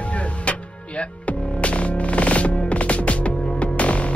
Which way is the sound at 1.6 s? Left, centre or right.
Left.